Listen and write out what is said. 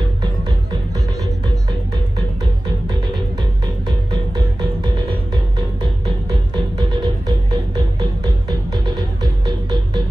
(no speech)